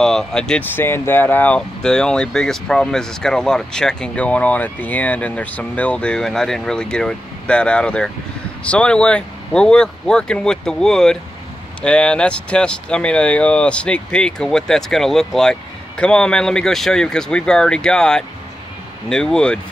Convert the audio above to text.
I did sand that out. The only biggest problem is it's got a lot of checking going on at the end, and there's some mildew, and I didn't really get that out of there. So anyway, we're working with the wood, and that's a test, I mean a sneak peek of what that's going to look like. Come on, man, let me go show you, because we've already got new wood.